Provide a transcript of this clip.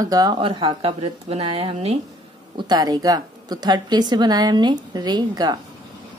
गा और हा का वृत्त बनाया हमने, उतारेगा। तो थर्ड प्लेस से बनाया हमने रे गा।